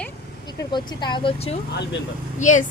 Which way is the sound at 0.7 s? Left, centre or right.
Centre.